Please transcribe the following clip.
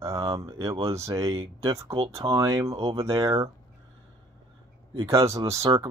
It was a difficult time over there because of the